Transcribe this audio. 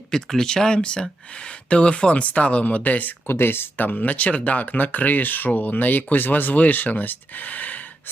Підключаємося. Телефон ставимо десь кудись там на чердак, на кришу, на якусь возвишеність.